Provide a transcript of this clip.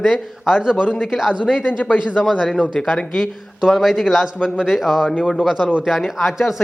अर्ज भरून देखील अजूनही त्यांचे पैसे जमा झाले नव्हते, कारण की तुम्हाला माहिती आहे की लास्ट मंथमध्ये निवडणुका चालू होत्या आणि.